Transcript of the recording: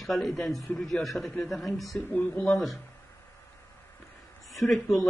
İşgal eden sürücüye aşağıdakilerden hangisi uygulanır? Sürekli olarak.